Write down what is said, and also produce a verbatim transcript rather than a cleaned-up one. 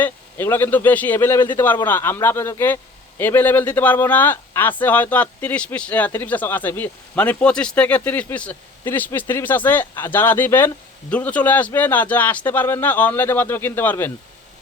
এগুলো কিন্তু বেশি অ্যাভেলেবেল দিতে পারবো না আমরা, আপনাদেরকে অ্যাভেলেবেল দিতে পারবো না। আছে হয়তো আর তিরিশ পিস, তিরিশ পিস আছে, মানে পঁচিশ থেকে তিরিশ পিস, তিরিশ piece three piece আছে। যারা দিবেন দ্রুত চলে আসবেন, আর যারা আসতে পারবেন না অনলাইনের মাধ্যমে কিনতে পারবেন।